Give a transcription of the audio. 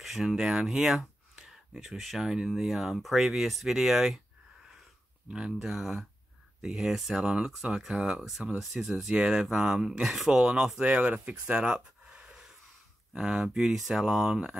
Down here, which was shown in the previous video, and the hair salon. It looks like some of the scissors, yeah, they've fallen off there. I've got to fix that up. Beauty salon.